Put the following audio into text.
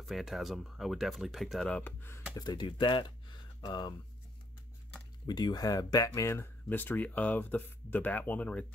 Phantasm. I would definitely pick that up if they do that. We do have Batman Mystery of the Batwoman right